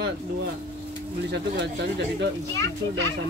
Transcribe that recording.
Dua. Beli satu gratis satu jadi dua, itu udah sama.